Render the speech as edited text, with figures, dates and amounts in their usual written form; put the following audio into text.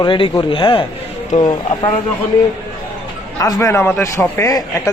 Ready করি। হ্যাঁ, তো আপনারা যখনই আসবেন আমাদের শপে একটা।